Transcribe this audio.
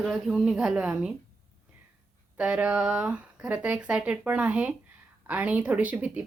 सगळं घेऊन निघालो आहे आम्ही. तर खरं तर एक्सायटेड पण आहे आणि थोडीशी भीती.